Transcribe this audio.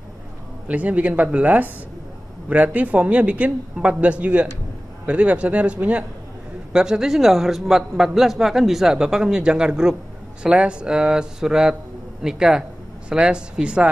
Listnya bikin 14, berarti formnya bikin 14 juga. Berarti websitenya harus punya. Websitenya sih nggak harus 14 Pak, kan bisa. Bapak kan punya Jangkar Group slash surat nikah slash visa.